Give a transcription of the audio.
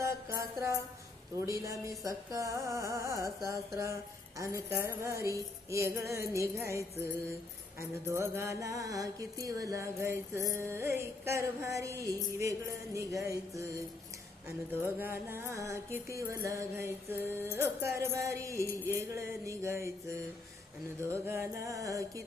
कासरा तोडीला मी सक्का सासरा, आणि कारभारी वेगळं निघायचं आणि दोघाला किती व लागायचं. कारभारी वेगळं निघायचं आणि दोघाला किती व लागायचं. कारभारी वेगळं निघायचं आणि दोघाला किती.